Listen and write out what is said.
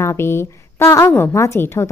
ပြီး တာအောင်ကိုမှားချီထုတ်